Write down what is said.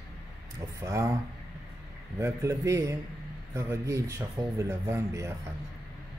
הופעה, והכלבים כרגיל שחור ולבן ביחד.